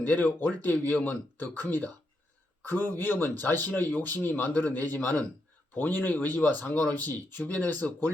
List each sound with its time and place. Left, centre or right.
0.0 s a man's voice: left